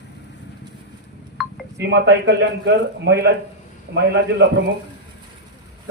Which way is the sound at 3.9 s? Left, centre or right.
Right.